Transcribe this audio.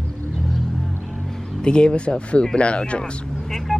They gave us our food, but not our drinks.